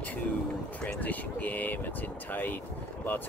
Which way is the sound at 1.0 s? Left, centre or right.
Centre.